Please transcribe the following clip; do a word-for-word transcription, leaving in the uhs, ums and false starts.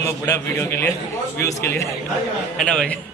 पूरा वीडियो के लिए, व्यूज़ के लिए, है ना भाई।